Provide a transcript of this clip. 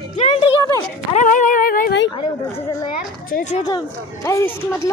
Entry यहाँ पे। अरे भाई भाई भाई भाई भाई, अरे उधर से चलो यार, चलो चलो चलो भाई, रिस्क मत लो।